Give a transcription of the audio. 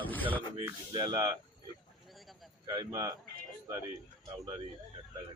तालुक्याला नव्हे, जिल्ह्याला एक काळीमा पुसणारी, लावणारी घटना.